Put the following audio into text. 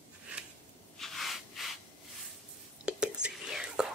You can see the angle.